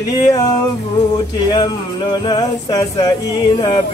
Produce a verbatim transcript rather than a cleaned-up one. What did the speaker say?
Iliyovutia mno na sasa ina.